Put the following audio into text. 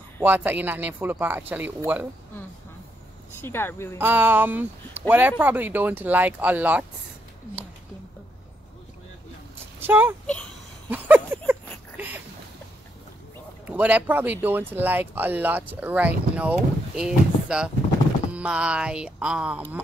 Water in and then full up and actually whole. She got really nice. What I probably don't like a lot. Sure. What I probably don't like a lot right now is my